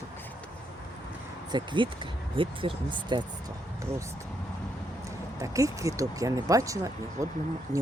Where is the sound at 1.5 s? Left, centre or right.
Centre.